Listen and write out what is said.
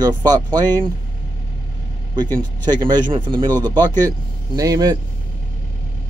Go flat plane. We can take a measurement from the middle of the bucket, name it.